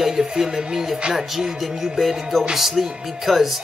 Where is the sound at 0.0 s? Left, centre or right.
Centre.